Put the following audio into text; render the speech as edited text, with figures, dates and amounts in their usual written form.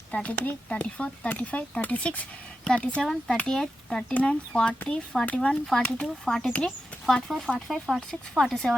33, 34, 35, 36, 37, 38, 39, 40, 41, 42, 43, 44, 45, 46, 47.